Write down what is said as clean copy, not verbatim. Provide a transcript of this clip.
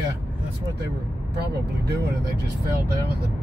Yeah, that's what they were probably doing, and they just fell down in the